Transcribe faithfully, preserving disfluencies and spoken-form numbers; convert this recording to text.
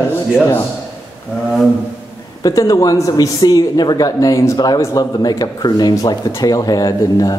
Yes. Yeah. Um, But then the ones that we see never got names, but I always loved the makeup crew names like the Tailhead and uh,